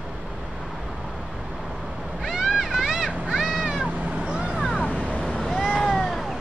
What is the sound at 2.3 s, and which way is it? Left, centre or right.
Vehicle, centre.